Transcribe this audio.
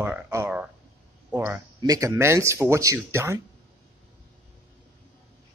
Or make amends for what you've done?